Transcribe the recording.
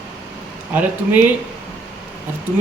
अरे तुम्ही.